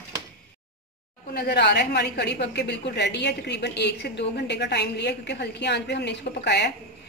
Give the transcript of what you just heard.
आपको नज़र आ रहा है हमारी कढ़ी पक के बिल्कुल रेडी है। तकरीबन 1 से 2 घंटे का टाइम लिया क्योंकि हल्की आंच पे हमने इसको पकाया है।